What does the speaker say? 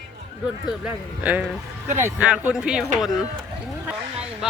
โดนเติบแล้ว เออ ก็ได้ คุณพี่พล